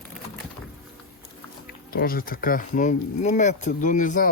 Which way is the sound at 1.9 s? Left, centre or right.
Left.